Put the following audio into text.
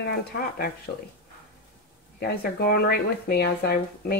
On top, actually. You guys are going right with me as I make.